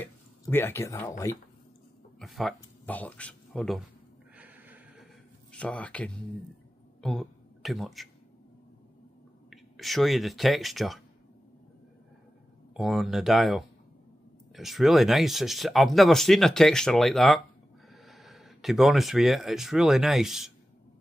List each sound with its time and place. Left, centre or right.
0.0 s speech: centre
2.1 s speech: centre
4.4 s snort: centre
5.5 s speech: centre
9.5 s speech: centre
12.7 s speech: centre